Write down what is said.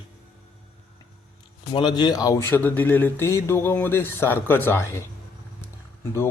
तुम्हाला जे औषधं दिलेले तेही दोघांमध्ये सारखंच आहे.